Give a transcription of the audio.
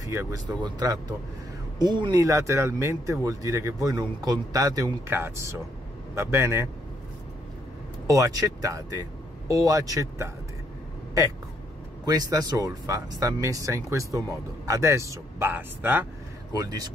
Questo contratto unilateralmente vuol dire che voi non contate un cazzo, va bene? O accettate o accettate. Ecco, questa solfa sta messa in questo modo. Adesso basta col discorso.